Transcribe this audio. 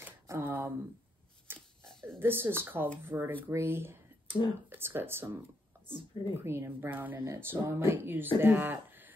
This is called Verdigris. Yeah. It's got some green and brown in it, so I might use that.